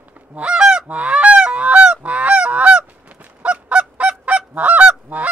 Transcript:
(no speech)